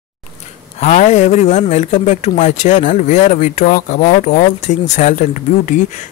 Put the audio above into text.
Hi everyone, welcome back to my channel where we talk about all things health and beauty.